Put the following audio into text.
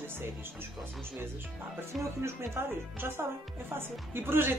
Séries dos próximos meses, partilhem aqui nos comentários, já sabem, é fácil. E por hoje é